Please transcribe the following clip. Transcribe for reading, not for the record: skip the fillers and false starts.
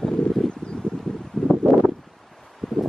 (no speech)